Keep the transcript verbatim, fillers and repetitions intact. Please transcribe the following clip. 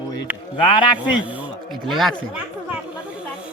যা রাখছি। এটা রাখছি।